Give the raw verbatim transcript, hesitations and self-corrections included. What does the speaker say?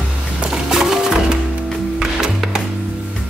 (no speech)